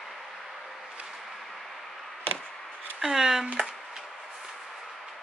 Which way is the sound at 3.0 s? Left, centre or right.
Centre.